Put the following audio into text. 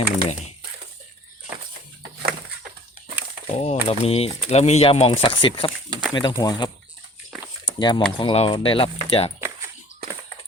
มันเหนื่อย โอ้เรามียาหม่องศักดิ์สิทธิ์ครับ ไม่ต้องห่วงครับ ยาหม่องของเราได้รับจาก